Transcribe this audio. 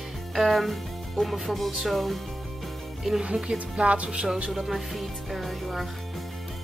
Om bijvoorbeeld zo in een hoekje te plaatsen of zo, zodat mijn feed heel erg